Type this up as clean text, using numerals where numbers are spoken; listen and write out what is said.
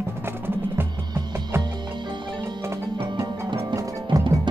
(no speech)